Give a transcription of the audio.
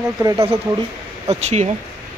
Creta से थोड़ी अच्छी है।